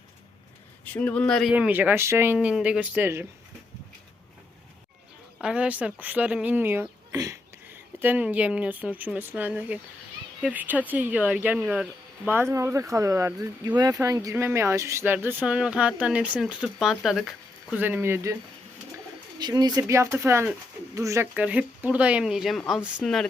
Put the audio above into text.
Şimdi bunları yemeyecek. Aşağı indiğinde gösteririm. Arkadaşlar, kuşlarım inmiyor. Neden yemliyorsun, uçurmuyorsun falan derken hep şu çatıya gidiyorlar, gelmiyorlar. Bazen orada kalıyorlardı. Yuvaya falan girmemeye alışmışlardı. Sonra kanatların hepsini tutup bantladık kuzenim ile dün. Şimdi ise bir hafta falan duracaklar. Hep burada yemleyeceğim. Alışsınlar.